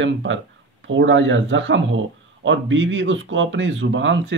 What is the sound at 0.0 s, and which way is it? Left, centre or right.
Speech, right.